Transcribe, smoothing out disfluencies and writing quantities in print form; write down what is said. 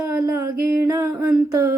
लागेना अंत.